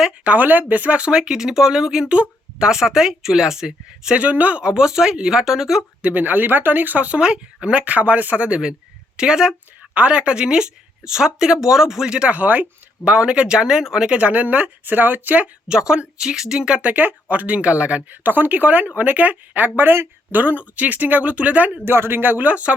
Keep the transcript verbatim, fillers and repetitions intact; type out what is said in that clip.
তাহলে বেশিরভাগ সময় কিডনি প্রবলেমও কিন্তু তার সাথেই চলে আসে। সেজন্য অবশ্যই লিভার টনিকও দেবেন। আর লিভার টনিক সবসময় আপনার খাবারের সাথে দেবেন, ঠিক আছে? আর একটা জিনিস সব থেকে বড় ভুল যেটা হয়, বা অনেকে জানেন অনেকে জানেন না, সেটা হচ্ছে যখন চিক্স ডিঙ্কার থেকে অটো ডিঙ্কার লাগান তখন কি করেন অনেকে, একবারে ধরুন চিক্স ডিঙ্কারগুলো তুলে দেন, দিয়ে অটো ডিঙ্কারগুলো সব।